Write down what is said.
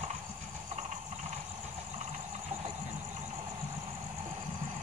দেখেন।